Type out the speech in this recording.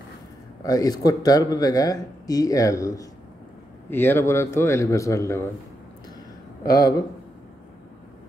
और इसको टर्म देगा EL, EL बोले तो एलिवेशन लेवल। अब।